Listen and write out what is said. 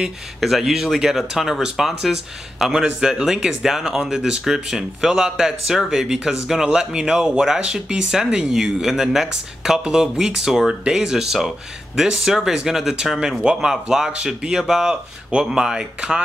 Because I usually get a ton of responses. That link is down on the description. Fill out that survey because it's gonna let me know what I should be sending you in the next couple of weeks or days or so. This survey is gonna determine what my vlog should be about, what my